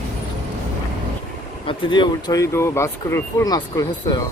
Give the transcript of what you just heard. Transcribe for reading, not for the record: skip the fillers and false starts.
아, 드디어 저희도 마스크를, full 마스크를 했어요.